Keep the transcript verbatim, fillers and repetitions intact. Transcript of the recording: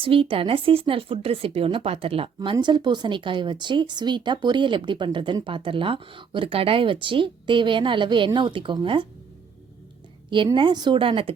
ஸ்வீட்டான seasonal food recipe ஒன்று பார்த்துடலாம். மஞ்சள் பூசணிக்காய் வச்சு ஸ்வீட்டாக பொரியல் எப்படி பண்ணுறதுன்னு பார்த்துடலாம். ஒரு கடாய் வச்சு தேவையான அளவு எண்ணெய் ஊற்றிக்கோங்க. எண்ணெய் சூடானதுக்கு.